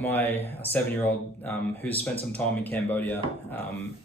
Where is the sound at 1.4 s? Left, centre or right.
Centre.